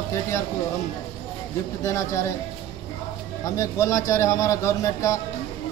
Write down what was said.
KTR को हम gift देना चाह रहे। हम एक बोलना चाह रहे हमारा गवर्नमेंट का।